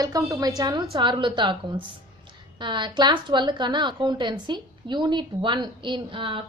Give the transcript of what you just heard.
Welcome to my channel Charulatha Accounts. Class 12க்கான accountancy unit 1 in.